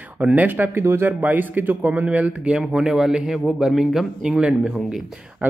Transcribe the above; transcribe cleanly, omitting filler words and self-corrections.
और नेक्स्ट आपकी 2022 के जो कॉमनवेल्थ गेम होने वाले हैं वो बर्मिंघम इंग्लैंड में होंगे।